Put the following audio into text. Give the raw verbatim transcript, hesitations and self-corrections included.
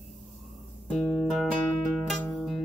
(no speech)